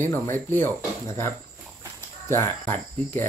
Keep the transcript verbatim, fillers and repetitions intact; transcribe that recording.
นี่หน่อไม้เปรี้ยวนะครับ จะผัดพริกแกง